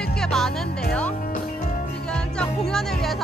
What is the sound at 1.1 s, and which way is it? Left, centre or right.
Music, left.